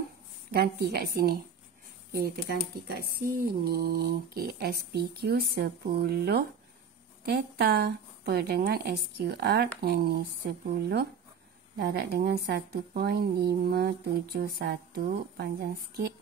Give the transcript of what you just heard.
Ganti kat sini. Okey, kita ganti kat sini. Okey, SPQ 10 theta per dengan SQR yang ni 10 darab dengan 1.571, panjang sikit.